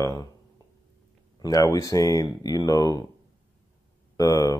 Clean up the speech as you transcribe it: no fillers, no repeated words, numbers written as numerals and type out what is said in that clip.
Now we seen, you know,